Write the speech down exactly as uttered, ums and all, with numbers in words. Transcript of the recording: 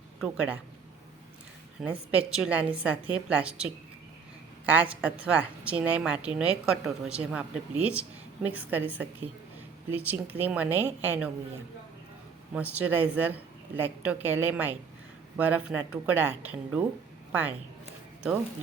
ટુકડા અને સ્પેચ્યુલાની સાથે પ્લાસ્ટિક, કાચ અથવા ચિનાઈ માટીનો એક કટોરો, જેમાં આપણે બ્લીચ મિક્સ કરી શકીએ. બ્લીચિંગ ક્રીમ અને એનોમિયા, મોઇશ્ચરાઇઝર, લેક્ટોકેલેમાઇન, બરફના ટુકડા, ઠંડુ પાણી. તો.